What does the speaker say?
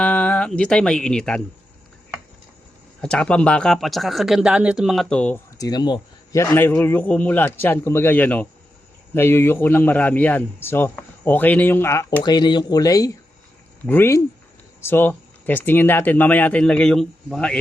Hindi tayo maiinitan. At saka pambakap, at saka kagandahan nito mga to, tingnan mo, yan, naiyuyuko mo lahat yan. Kumbaga yan o, nayuyuko ng marami yan. So, okay na yung kulay, green. So, testingin natin. Mamaya natin lagay yung mga